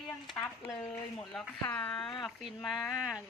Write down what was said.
ลี้ยงตับเลยหมดแล้วค่ะ ฟินมาก